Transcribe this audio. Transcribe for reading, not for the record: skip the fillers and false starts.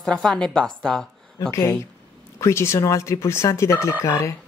Fan e basta. Ok. Qui ci sono altri pulsanti da cliccare.